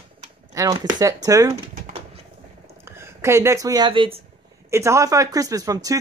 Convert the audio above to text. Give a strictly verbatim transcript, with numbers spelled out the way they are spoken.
And on cassette two. Okay, next we have it's It's a Hi-Fi Christmas from two.